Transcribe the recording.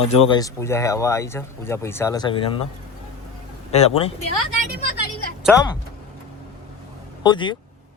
જો ગાઈસ, પૂજા હે હવા આવી છે. પૂજા પૈસા આલે છે વિનમનો. એ આપું નહીં. ચમ, શું થયું?